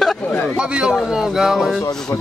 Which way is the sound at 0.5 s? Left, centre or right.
Centre.